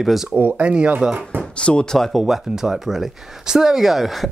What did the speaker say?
Sabers or any other sword type or weapon type really. So there we go.